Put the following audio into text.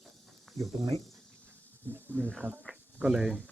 อยู่ตรงนี้ นี่ครับ ก็เลย